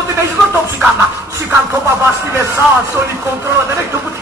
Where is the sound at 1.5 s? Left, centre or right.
Right.